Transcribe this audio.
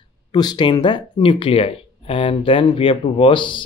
to stain the nuclei. And then we have to wash.